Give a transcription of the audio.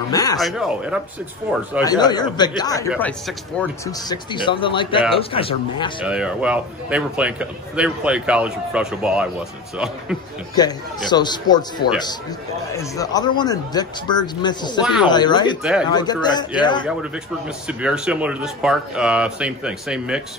Massive. I know, and I'm 6'4". So I know you're a big guy. You're probably 6'4" and 260, something like that. Yeah. Those guys are massive. Yeah, they are. Well, they were playing college and professional ball. I wasn't. So. Okay, so Sports Force. Yeah. Is the other one in Vicksburg, Mississippi? Wow, right? Look at that. You're correct. That? Yeah, we got one in Vicksburg, Mississippi. Very similar to this park. Same thing, same mix.